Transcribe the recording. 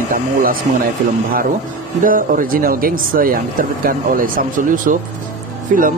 Kita mengulas mengenai film baru The Original Gangster yang diterbitkan oleh Syamsul Yusof. Film.